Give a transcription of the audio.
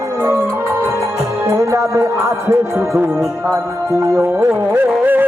এ নামে আছে শুধু শান্তি ও।